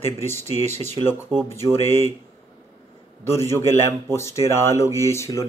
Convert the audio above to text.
বৃষ্টি এসেছিল খুব জোরে, দুর্যোগে ল্যাম্পপোস্টের আলো গিয়েছিল।